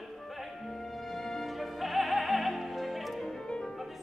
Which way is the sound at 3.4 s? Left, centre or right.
Left.